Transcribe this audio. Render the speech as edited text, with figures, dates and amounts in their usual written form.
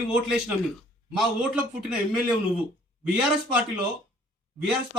ఓట్లు వేసినాం మేము. మా ఓట్లకు పుట్టిన ఎమ్మెల్యే నువ్వు. బీఆర్ఎస్ పార్టీలో.